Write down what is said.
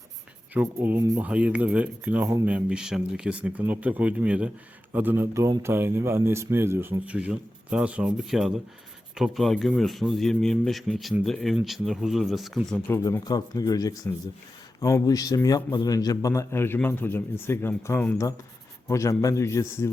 Çok olumlu, hayırlı ve günah olmayan bir işlemdir kesinlikle. Nokta koyduğum yere adını, doğum tarihini ve anne ismini yazıyorsunuz çocuğun. Daha sonra bu kağıdı toprağa gömüyorsunuz. 20-25 gün içinde evin içinde huzur ve sıkıntının, problemin kalktığını göreceksinizdir. Ama bu işlemi yapmadan önce bana Ercüment Hocam Instagram kanalından "Hocam, ben de ücretsiz